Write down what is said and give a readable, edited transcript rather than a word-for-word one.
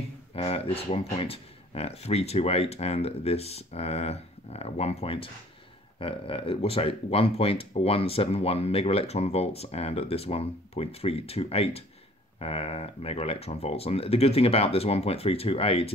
This 1.328 and this 1.171 megaelectron volts and this 1.328 megaelectron volts. And the good thing about this 1.328